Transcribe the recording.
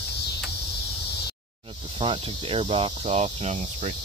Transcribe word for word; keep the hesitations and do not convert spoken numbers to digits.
Up the front, took the air box off, now I'm gonna spray some.